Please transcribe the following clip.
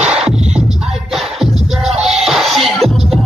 I got this girl, she don't.